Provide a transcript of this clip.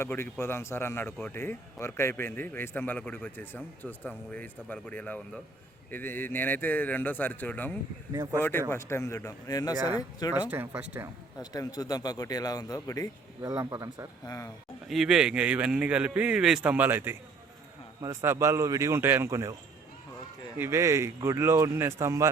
గుడికి పోదాం సార్ అన్నాడు కోటి. వర్క్ అయిపోయింది, 1000 స్తంభాల గుడికి వచ్చేసాం. చూస్తాము 1000 స్తంభాల గుడి ఎలా ఉందో. ఇది నేనైతే రెండోసారి చూడడం, కోటి ఫస్ట్ టైం చూడడం. ఎన్నోసారి చూడడం? First time. First time. First time చూద్దాం పా కోటి ఎలా ఉందో గుడి. వెళ్దాం పదండి సార్. ఇవే ఇంకా ఇవన్నీ కలిపి 1000 స్తంభాలు అవుతాయి. మరి స్తంభాలు విడిగా ఉంటాయి అనుకునేవు. ఓకే. ఇవే గుడిలో ఉన్న స్తంభాలు.